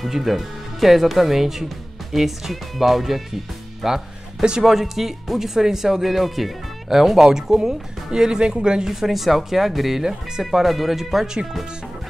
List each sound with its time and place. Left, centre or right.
0.0 s speech: centre
3.8 s speech: centre
4.6 s speech: centre
8.8 s speech: centre